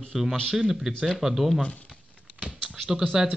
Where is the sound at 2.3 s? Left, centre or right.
Right.